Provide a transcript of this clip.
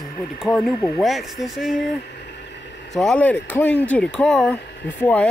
With the carnauba wax that's in here. So I let it cling to the car before I